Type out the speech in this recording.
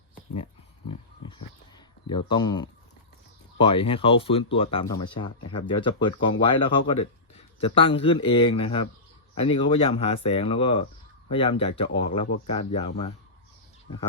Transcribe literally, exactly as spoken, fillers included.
เนี่ยนะครับ เดี๋ยวต้อง ปล่อยให้เขาฟื้นตัวตามธรรมชาตินะครับ เดี๋ยวจะเปิดกล่องไว้แล้วเขาก็จะตั้งขึ้นเองนะครับ อันนี้เขาพยายามหาแสงแล้วก็พยายามอยากจะออกแล้วเพราะก้านยาวมาก นะครับ